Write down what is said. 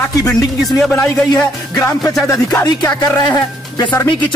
की बिल्डिंग किस लिए बनाई गई है? ग्राम पंचायत अधिकारी क्या कर रहे हैं? बेशर्मी की।